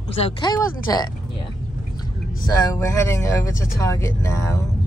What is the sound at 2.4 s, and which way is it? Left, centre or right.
Speech, centre.